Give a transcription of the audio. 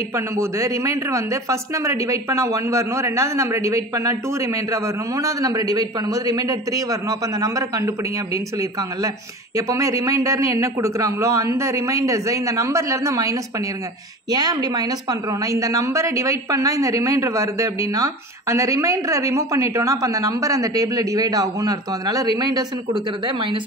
பண்ணும்போது ரிமைண்டர் வந்து ஃபஸ்ட் நம்பரை டிவைட் பண்ணால் 1 வரணும், ரெண்டாவது நம்பரை டிவைட் பண்ணால் 2 ரிமைண்டராக வரணும், மூணாவது நம்பரை டிவைட் பண்ணும்போது ரிமைண்டர் 3 வரணும். அப்போ அந்த நம்பரை கண்டுபிடிங்க அப்படின்னு சொல்லியிருக்காங்கல்ல. எப்போவுமே ரிமைண்டர்னு என்ன கொடுக்குறாங்களோ அந்த ரிமைண்டர்ஸை இந்த நம்பர்லேருந்து மைனஸ் பண்ணிடுங்க. ஏன் அப்படி மைனஸ் பண்ணுறோன்னா, இந்த நம்பரை டிவைட் பண்ணால் இந்த ரிமைண்டர் வருது அப்படின்னா அந்த ரிமைண்டரை ரிமூவ் பண்ணிட்டோம்னா அப்போ அந்த நம்பர் அந்த டேபிளில் டிவைட் ஆகும்னு அர்த்தம். அதனால ரிமைண்டர்ஸ்னு கொடுக்குறத மைனஸ்.